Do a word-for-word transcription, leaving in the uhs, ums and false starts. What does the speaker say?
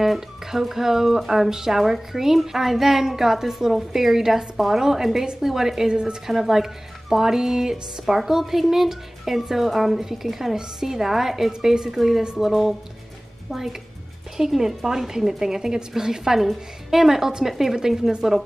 Cocoa um, shower cream. I then got this little fairy dust bottle, and basically what it is is it's kind of like body sparkle pigment, and so um, if you can kind of see that, it's basically this little like pigment, body pigment thing. I think it's really funny. And my ultimate favorite thing from this little